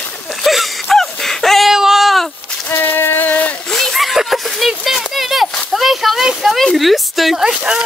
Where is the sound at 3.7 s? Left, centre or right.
Centre.